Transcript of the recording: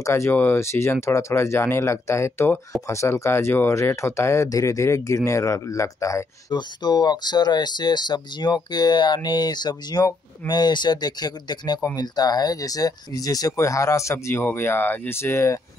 का जो सीजन थोड़ा थोड़ा जाने लगता है तो फसल का जो रेट होता है धीरे धीरे गिरने लगता है। दोस्तों अक्सर ऐसे सब्जियों के यानी सब्जियों में ऐसे देखने को मिलता है, जैसे कोई हरा सब्जी हो गया, जैसे।